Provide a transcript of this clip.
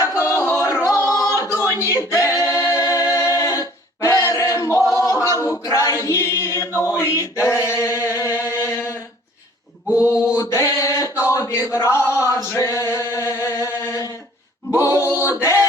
Такого роду ніде, перемога в Україну йде. Буде тобі, враже, буде.